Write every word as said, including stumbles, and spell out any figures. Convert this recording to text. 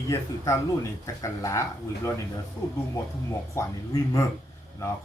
เยสุตาลุนี่ตะกะลาวิลอนี่เดสู้ดูหมอทุหมอขวานี่ลุยเม เนาะ